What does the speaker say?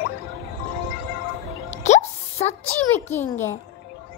क्या सच्ची में किंग है?